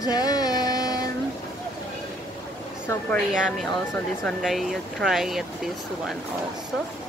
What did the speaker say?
Jen. Super yummy also this one, guys. You try it this one also.